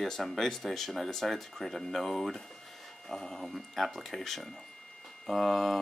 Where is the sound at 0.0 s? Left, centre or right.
Centre.